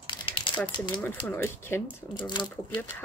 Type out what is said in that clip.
Falls ihn jemand von euch kennt und schon mal probiert hat.